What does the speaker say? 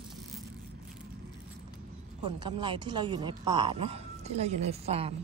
ผลกำไรที่เราอยู่ในป่าเนาะ ที่เราอยู่ในฟาร์ม